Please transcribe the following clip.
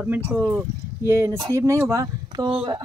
Government को ये नसीब नहीं हुआ। तो।